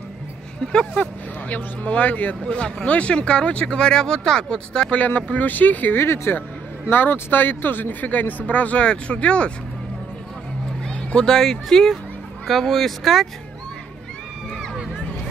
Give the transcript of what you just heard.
Я уже молодец. Была. Ну, в общем, короче говоря, вот так вот стоит Поляна Плющихи, видите? Народ стоит тоже, нифига не соображает, что делать. Куда идти, кого искать.